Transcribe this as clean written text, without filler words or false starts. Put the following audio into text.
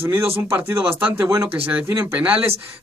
Unidos, un partido bastante bueno que se define en penales.